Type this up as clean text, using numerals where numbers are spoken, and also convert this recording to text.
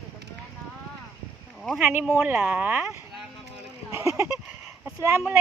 โอ้ฮันนีมูนเหรอ อัสสลามุอะลัย